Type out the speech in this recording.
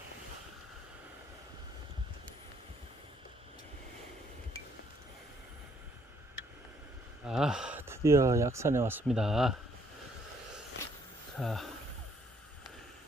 아, 드디어 약산에 왔습니다. 자.